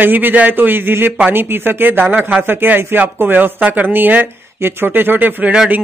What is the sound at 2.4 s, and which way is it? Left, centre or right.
A man's voice, right.